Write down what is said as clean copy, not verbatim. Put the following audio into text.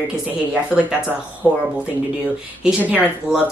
Your kids to Haiti. I feel like that's a horrible thing to do. Haitian parents love